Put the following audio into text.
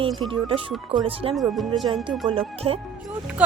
এই ভিডিওটা শ্যুট করেছিলাম রবীন্দ্র জয়ন্তী উপলক্ষে। শ্যুট।